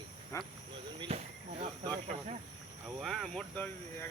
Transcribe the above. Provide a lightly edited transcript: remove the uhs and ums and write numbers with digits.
হ্যাঁ, 10টা। হ্যাঁ, মোট 10।